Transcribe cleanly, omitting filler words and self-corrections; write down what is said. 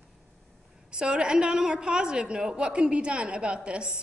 So to end on a more positive note, what can be done about this?